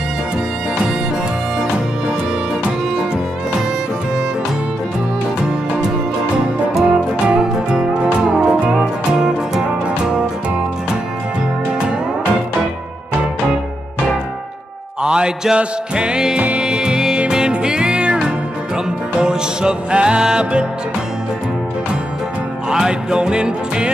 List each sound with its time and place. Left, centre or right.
6.7 s music: centre
15.0 s music: centre
22.7 s music: centre